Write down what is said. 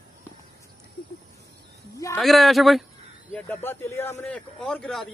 क्या गिराया आशिक भाई? ये डब्बा तिलिया हमने एक और गिरा दिया।